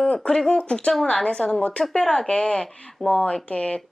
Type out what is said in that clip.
그리고 국정원 안에서는 뭐 특별하게 뭐 이렇게.